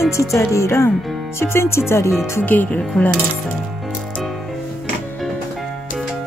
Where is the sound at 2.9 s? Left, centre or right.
Left.